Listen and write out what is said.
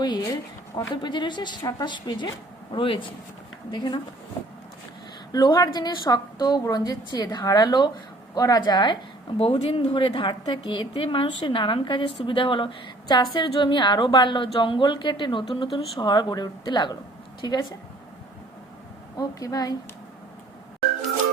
বইয়ের কত পেজে রয়েছে? 27 পেজে রয়েছে, দেখে নাও। লোহার জিনিস শক্ত, ব্রোঞ্জের চেয়ে ধারালো করা যায়, বহুদিন ধরে ধার থাকে। এতে মানুষের নানান কাজের সুবিধা হলো, চাষের জমি আরও বাড়লো, জঙ্গল কেটে নতুন নতুন শহর গড়ে উঠতে লাগলো। ঠিক আছে, ওকে, বাই।